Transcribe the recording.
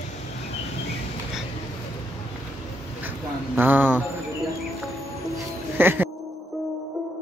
हाँ।